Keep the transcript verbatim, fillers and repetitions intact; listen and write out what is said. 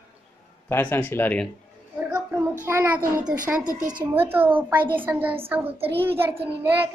काय सांगशील आर्यन? वर्गप्रमुख ह्या नात्याने तो शांततेचे महत्त्व व फायदे समजावून सांगू, तरीही विद्यार्थ्यांनी न.